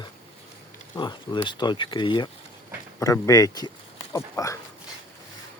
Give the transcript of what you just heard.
О, листочки є прибиті. Опа.